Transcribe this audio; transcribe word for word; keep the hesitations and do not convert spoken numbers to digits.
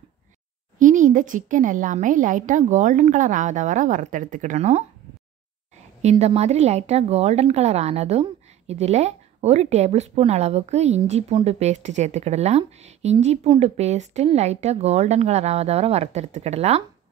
இனி இந்த சிக்கன் எல்லாமே லைட்டாக கோல்டன் கலர் ஆகாத வர வறுத்தெடுத்துக்கிடணும். இந்த மாதிரி லைட்டாக கோல்டன் கலர் ஆனதும் இதில் ஒரு டேபிள் ஸ்பூன் அளவுக்கு இஞ்சி பூண்டு பேஸ்ட்டு சேர்த்துக்கிடலாம். இஞ்சி பூண்டு பேஸ்ட்டு லைட்டாக கோல்டன் கலர் ஆகாத வரை வறுத்தெடுத்துக்கிடலாம்.